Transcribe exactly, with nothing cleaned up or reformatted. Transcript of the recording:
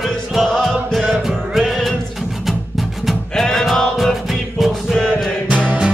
His love never ends. And all the people said amen.